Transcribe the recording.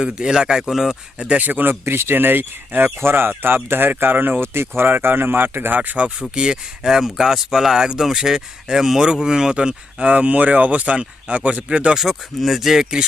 এলাকায় কোনো দেশে কোনো বৃষ্টি নেই, খরা তাপদাহের কারণে, অতি খরার কারণে মাঠ ঘাট সব শুকিয়ে গাছপালা একদম সে মরুভূমির মতন মরে অবস্থান করছে। প্রিয় দর্শক, যে কৃষক।